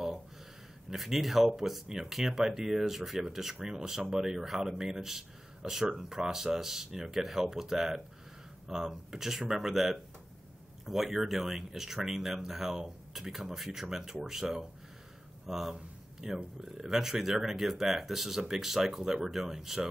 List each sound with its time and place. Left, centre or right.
0.8 s speech: centre
15.4 s a sound: centre
16.7 s speech: centre